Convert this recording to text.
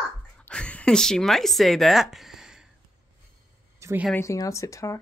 She might say that. Do we have anything else to talk?